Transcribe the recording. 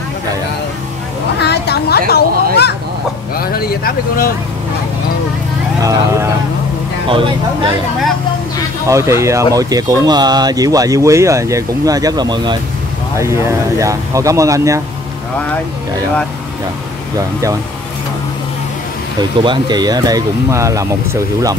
Dạ. Hai chồng ở tù luôn á. Rồi thôi đi về tắm đi cô nương. Thôi dạ. Thôi thì mọi chuyện cũng dĩ hòa vi quý rồi, về cũng rất là mừng rồi. Tại vì dạ thôi cảm ơn anh nha. Rồi. Dạ. Dạ. Rồi em chào anh. Thì cô bác anh chị ở đây cũng là một sự hiểu lầm.